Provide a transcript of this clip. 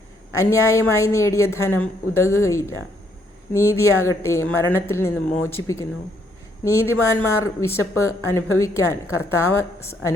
അന്യായമായി നേടിയ ധനം ഉതകുകയില്ല. നീതിയാകട്ടെ മരണത്തിൽ നിന്നും മോചിപ്പിക്കുന്നു. നീതിമാന്മാർ വിശപ്പ് അനുഭവിക്കാൻ കർത്താവ്.